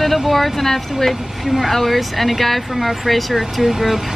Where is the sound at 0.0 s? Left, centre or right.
Centre.